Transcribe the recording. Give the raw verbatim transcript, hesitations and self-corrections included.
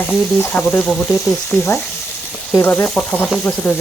দি খাবলৈ বহুতেই টেষ্টি হয়। সেইবাবে প্ৰথমতেই কৈছিলোঁ।